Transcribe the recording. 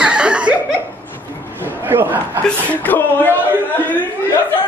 Come on. Come on. Are you kidding me?